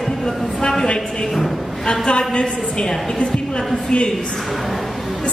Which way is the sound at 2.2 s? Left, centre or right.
Left.